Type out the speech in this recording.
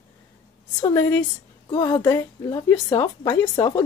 So ladies, go out there, love yourself, buy yourself a